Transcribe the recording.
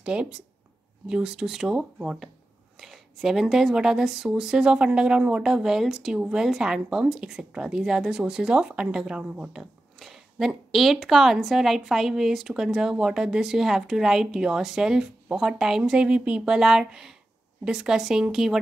Steps used to store water. Seventh is, what are the sources of underground water? Wells, tube wells, hand pumps, etc. These are the sources of underground water. Then eighth ka answer, write 5 ways to conserve water. This you have to write yourself. बहुत time से भी people are discussing कि what